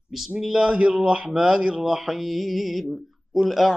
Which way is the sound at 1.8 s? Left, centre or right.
Centre.